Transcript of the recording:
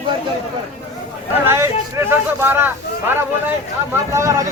नाही, 6312, 12 बोल आहे. हा, माप लावा.